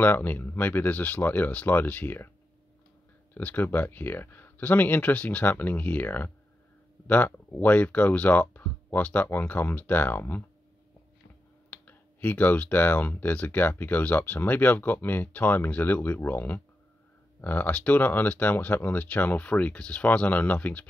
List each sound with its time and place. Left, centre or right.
0.0 s speech: left
3.3 s speech: left
11.7 s speech: left